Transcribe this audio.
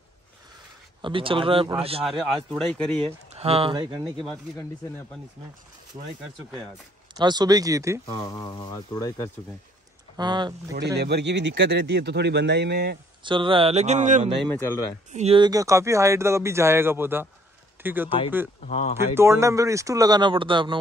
अभी चल रहा है। आज तुड़ाई करी है। हाँ। तुड़ाई करने के बाद की कंडीशन है, अपन इसमें तुड़ाई कर चुके हैं आज। आज सुबह की थी। हाँ, आज तुड़ाई कर चुके हैं। हाँ, थोड़ी लेबर की भी दिक्कत रहती है तो थोड़ी बंदाई में चल रहा है, लेकिन हाँ, बंदाई में चल रहा है। ये क्या काफी हाइट तक अभी जाएगा पौधा, ठीक है। तो फिर तोड़ने में स्टूल लगाना पड़ता है अपना।